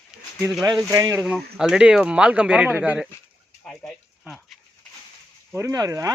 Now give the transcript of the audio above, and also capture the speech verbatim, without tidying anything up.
இதுக்கெல்லாம் எதுக்கு ட்ரைனிங் எடுக்கணும்? ஆல்ரெடி மால் கம்பி ஏறிட்டு இருக்காரு. ஆ, பொறுமையாக வருது.